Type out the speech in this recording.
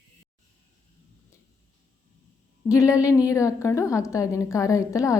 ಗಿಳ್ಳಲ್ಲಿ ನೀರು ಹಾಕ್ಕೊಂಡು ಹಾಕ್ತಾಯಿದ್ದೀನಿ. ಖಾರ ಇತ್ತಲ್ಲ.